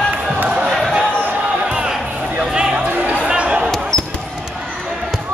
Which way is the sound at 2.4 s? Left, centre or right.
Right.